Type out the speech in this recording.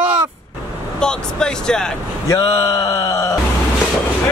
Off! Fuck Space Jack! Yeah!